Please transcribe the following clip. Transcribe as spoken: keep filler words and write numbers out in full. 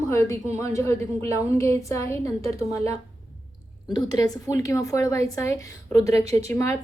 हळदी कुंकू म्हणजे हळदी कुंकू लावून घ्यायचं आहे. नंतर तुम्हाला धोत्र्याचं फूल किंवा फळ व्हायचं आहे, रुद्राक्षाची माळ.